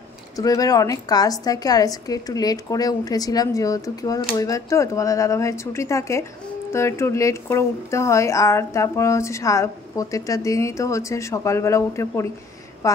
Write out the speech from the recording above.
তো রবিবারে অনেক কাজ থাকে, আর আজকে একটু লেট করে উঠেছিলাম, যেহেতু কী বলতো রবিবার তো তোমাদের দাদাভাইয়ের ছুটি থাকে, তো একটু লেট করে উঠতে হয়। আর তারপরে হচ্ছে প্রত্যেকটা দিনই তো হচ্ছে সকালবেলা উঠে পড়ি।